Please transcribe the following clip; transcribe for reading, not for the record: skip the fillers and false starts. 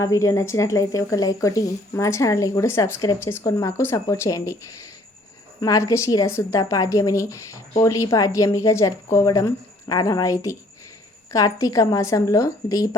Video నచ్చినట్లయితే ఒక like కొట్టి మా ఛానల్ని కూడా సబ్స్క్రైబ్ చేసుకొని మాకు సపోర్ట్ చేయండి. మార్గశిర శుద్ధ పాడ్యమిని పోలీ పాడ్యమిగా జరుపుకోవడం ఆనవాయితీ. కార్తీక మాసంలో.